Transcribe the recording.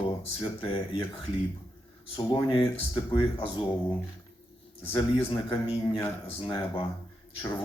Святе, як хліб, солоні степи Азову, залізне каміння з неба, червоне.